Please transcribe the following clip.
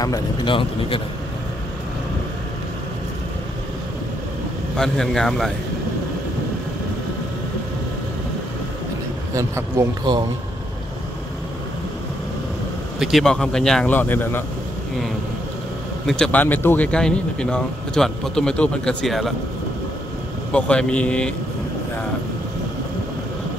ามหลายพี่น้องตัวนี้ก็ได้ บ้านเฮือนงามหลาย เฮือนผักวงทอง ตะกี้บอกคำกันย่างรอดนี่แหละเนาะ นึกจากบ้านเมตู้ใกล้ๆนี่นะพี่น้องปัจจุบันพอตู้เมตู้เพิ่นก็เสียแล้ว บ่ค่อยมี